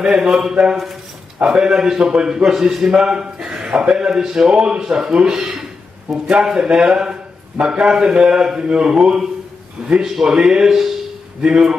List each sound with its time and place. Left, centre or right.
0.0 s a man's voice: centre
4.2 s speech: centre
4.5 s a man's voice: centre